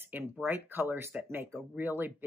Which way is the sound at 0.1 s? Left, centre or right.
Right.